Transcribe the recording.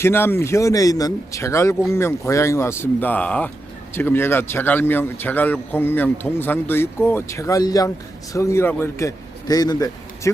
기남현에 있는 제갈공명 고향에 왔습니다. 지금 얘가 제갈공명 동상도 있고 제갈량 성이라고 이렇게 돼 있는데.